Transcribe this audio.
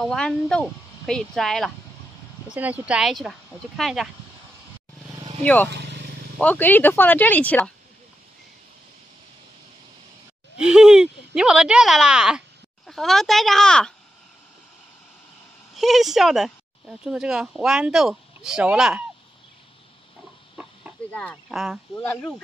豌豆可以摘了，我现在去摘去了，我去看一下。哟，我给你都放到这里去了。嘿嘿，你跑到这来啦？好好待着哈。嘿，笑的。种的这个豌豆熟了。这个啊。有了肉。